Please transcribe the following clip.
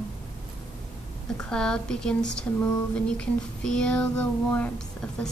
The cloud begins to move and you can feel the warmth of the